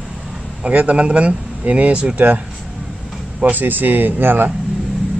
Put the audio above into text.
Oke teman-teman, ini sudah posisi nyala.